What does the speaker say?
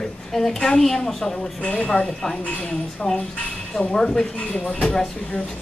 And the county animal shelter works really hard to find these animals homes. They'll work with you, they work with rescue groups.